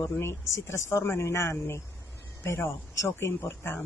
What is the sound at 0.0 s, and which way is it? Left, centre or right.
Speech, left.